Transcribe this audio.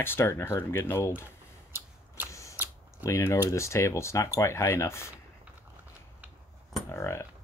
Starting to hurt. I'm getting old. Leaning over this table. It's not quite high enough. All right.